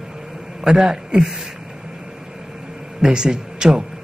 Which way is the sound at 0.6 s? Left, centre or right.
Centre.